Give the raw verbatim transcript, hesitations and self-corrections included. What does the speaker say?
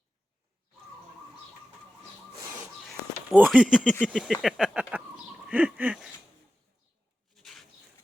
โอ้ย